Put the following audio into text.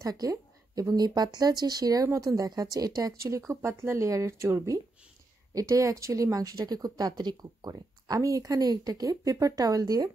থাকে এবং এই পাতলা যে শিরার মতন দেখাচ্ছে, এটা অ্যাকচুয়ালি খুব পাতলা লেয়ারের চর্বি। এটাই অ্যাকচুয়ালি মাংসটাকে খুব তাড়াতাড়ি কুক করে। আমি এখানে এটাকে পেপার টাওয়েল দিয়ে